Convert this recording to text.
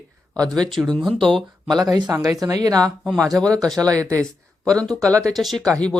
अद्वैत चिडून म्हणतो, मला काही सांगायचं नाहीये ना, मग माझ्याबरोबर कशाला येतेस? परंतु कला त्याच्याशी काही